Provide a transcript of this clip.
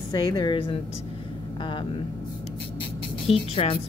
Say there isn't heat transfer.